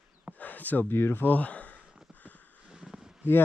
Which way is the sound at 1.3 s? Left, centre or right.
Left.